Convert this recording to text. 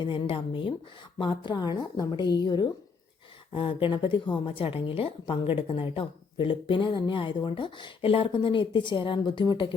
എന്റെ അമ്മയും മാത്രമാണ് നമ്മുടെ ഈ ഒരു ഗണപതി ഹോമ ചടങ്ങിൽ പങ്കെടുക്കുന്നത് കേട്ടോ. വെളുപ്പിനെ തന്നെ ആയതുകൊണ്ട് എല്ലാവർക്കും തന്നെ എത്തിച്ചേരാൻ ബുദ്ധിമുട്ടൊക്കെ.